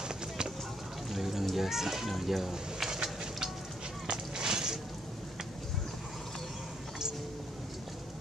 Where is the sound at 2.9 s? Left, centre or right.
Centre.